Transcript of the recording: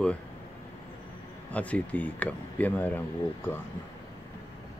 Acī tīkamu, piemēram, vulkānu.